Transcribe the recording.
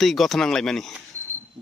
Twi gothona wnglaimani.